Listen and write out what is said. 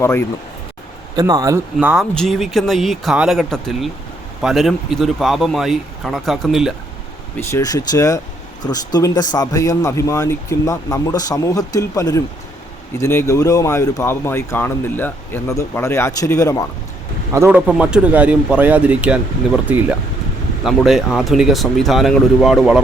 പറയുന്നു. എന്നാൽ നാം ജീവിക്കുന്ന ഈ കാലഘട്ടത്തിൽ പലരും ഇതൊരു പാപമായി കണക്കാക്കുന്നില്ല. വിശേഷിച്ച് ക്രിസ്തുവിന്റെ സഭയെന്ന് അഭിമാനിക്കുന്ന നമ്മുടെ സമൂഹത്തിൽ പലരും ഇതിനെ ഗൗരവമായൊരു പാപമായി കാണുന്നില്ല എന്നത് വളരെ ആശ്ചര്യകരമാണ്. അതോടൊപ്പം മറ്റൊരു കാര്യം പറയാതിരിക്കാൻ നിവൃത്തിയില്ല. നമ്മുടെ ആധുനിക സംവിധാനങ്ങൾ ഒരുപാട്.